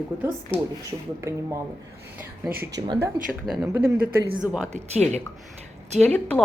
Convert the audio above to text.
То столик, щоб ви понімали. Значить, чемоданчик, не будемо деталізувати. Телек. Телек.